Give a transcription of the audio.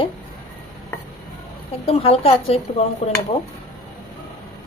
একদম হালকা আছে, একটু গরম করে নেব।